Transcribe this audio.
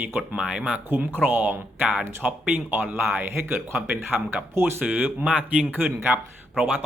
กฎหมายมาคุ้มครองการช้อปปิ้งออนไลน์ให้เกิดความเป็นธรรมกับผู้ซื้อมากยิ่งขึ้นครับ เพราะว่า